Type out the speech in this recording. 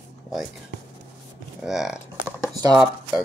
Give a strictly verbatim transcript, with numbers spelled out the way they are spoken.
Like that. Stop.